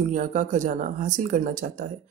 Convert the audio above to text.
दुनिया का खजाना हासिल करना चाहता है।